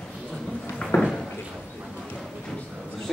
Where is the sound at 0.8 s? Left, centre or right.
Centre.